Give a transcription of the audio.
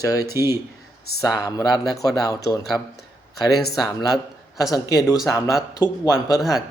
เจอที่ 3 รัฐและก็ดาวโจนส์ครับ ใครเล่น 3 รัฐ ถ้าสังเกตดู 3 รัฐทุกวันพฤหัส